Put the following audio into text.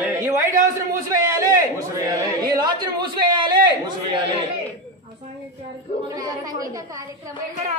ఈ white house ను మూసివేయాలి. ఈ లాడ్జ్ ను మూసివేయాలి. సంగీత కార్యక్రమాలు.